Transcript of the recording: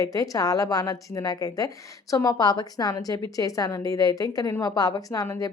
అయితే చాలా బాగా నచ్చింది నాకైతే. సో, మా పాపకి స్నానం చేపిచ్చేసానండి ఇదైతే. ఇంకా నేను మా పాపకి స్నానం.